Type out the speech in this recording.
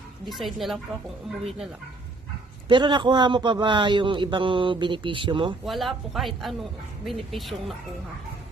Decide na lang po akong umuwi na lang. Pero nakuha mo pa ba yung ibang benepisyo mo? Wala po kahit anong benepisyong nakuha.